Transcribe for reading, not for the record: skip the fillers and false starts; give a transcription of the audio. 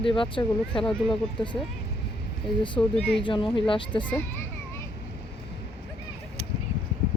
বাচ্চাগুলো খেলাধুলা করতেছে। এই যে সৌদি দুইজন মহিলা আসতেছে।